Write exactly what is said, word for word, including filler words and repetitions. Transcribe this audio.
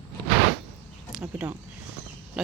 เอาพี่น้อง เรา